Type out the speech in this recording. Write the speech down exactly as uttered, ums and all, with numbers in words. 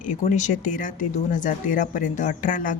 एकोणीसशे तेरा ते दोन हजार तेरापर्यंत अठरा लाख.